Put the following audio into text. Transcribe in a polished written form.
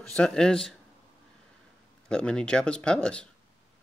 So that is little mini Jabba's Palace.